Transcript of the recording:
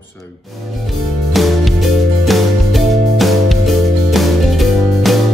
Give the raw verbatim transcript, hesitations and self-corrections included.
So.